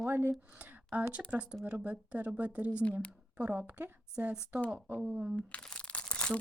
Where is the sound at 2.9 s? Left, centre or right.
Left.